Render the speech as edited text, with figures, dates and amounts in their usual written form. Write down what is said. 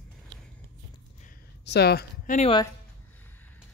So, anyway.